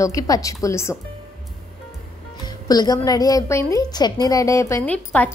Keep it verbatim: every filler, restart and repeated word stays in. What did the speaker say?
పచ్చి పులుసు. పులగం రెడీ అయిపోయింది, చట్నీ రెడీ అయిపోయింది, పచ్చి.